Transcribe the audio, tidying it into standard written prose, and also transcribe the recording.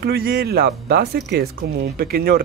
Incluye la base, que es como un pequeño